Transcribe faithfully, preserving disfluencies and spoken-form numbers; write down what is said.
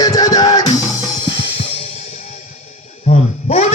দেখ। হল।